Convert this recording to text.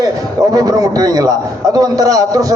ಒಬ್ಬೊಬ್ರು ಮುಟ್ಟಿರಂಗಿಲ್ಲ. ಅದು ಒಂಥರ ಅದೃಷ್ಟ.